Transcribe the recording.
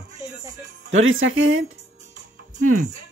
30 seconds. 30 seconds?